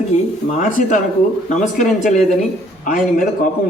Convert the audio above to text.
మహర్షి తనకు నమస్కరించలేదని ఆయన మీద కోపం.